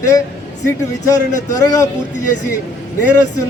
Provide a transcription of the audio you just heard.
SIT విచారణ త్వరగా పూర్తి చేసి నేరస్తులు.